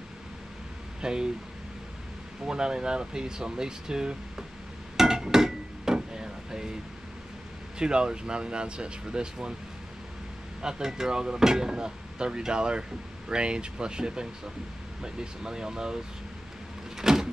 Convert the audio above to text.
Paid $4.99 a piece on these two, and I paid $2.99 for this one. I think they're all going to be in the $30 range plus shipping, so make decent money on those.